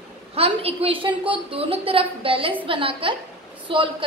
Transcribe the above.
हम इक्वेशन को दोनों तरफ बैलेंस बनाकर सॉल्व।